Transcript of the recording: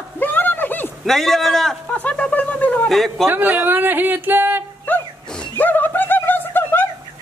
લેવાના નહીં. નહીં લેવાના? પાછા ડબલમાં મેળવાના. એક કામ કરો. કેમ લેવા નહીં એટલે? જે વાપરી કાઢવા છે તમારે.